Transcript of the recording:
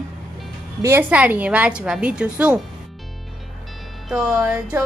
બેસાડીએ વાંચવા, બીજું શું? તો જો.